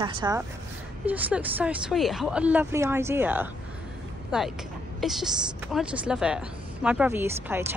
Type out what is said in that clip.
Setup. It just looks so sweet. What a lovely idea. Like, it's just, I just love it. My brother used to play chess.